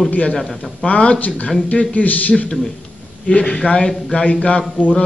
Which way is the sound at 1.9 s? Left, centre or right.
Left.